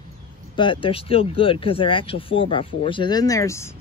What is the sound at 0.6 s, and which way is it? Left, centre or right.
Speech, centre.